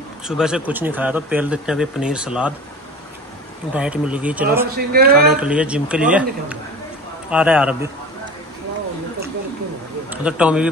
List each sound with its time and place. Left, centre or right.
0.3 s speech: centre
3.7 s speech: centre
4.7 s speech: right
5.3 s speech: centre
10.0 s a man's voice: centre